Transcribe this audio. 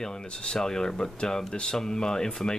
Feeling this is cellular, but there's some information.